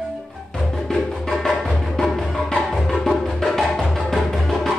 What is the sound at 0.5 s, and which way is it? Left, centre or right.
Music, centre.